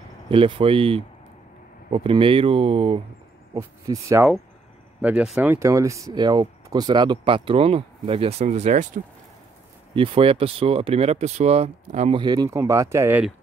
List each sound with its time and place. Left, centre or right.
0.3 s speech: right
3.5 s speech: centre